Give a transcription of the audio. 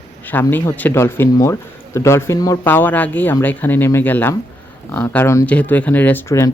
সামনেই হচ্ছে ডলফিন মোড়। তো ডলফিন মোড় পাওয়ার আগেই আমরা এখানে নেমে গেলাম, কারণ যেহেতু এখানে রেস্টুরেন্ট।